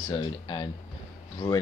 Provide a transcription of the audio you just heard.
Episode and brilliant.